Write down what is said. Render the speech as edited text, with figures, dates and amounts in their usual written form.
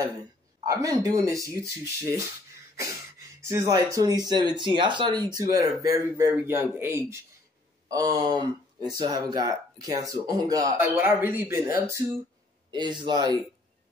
I've been doing this YouTube shit since like 2017. I started YouTube at a very, very young age. And still haven't got canceled. Oh God. Like, what I really been up to is like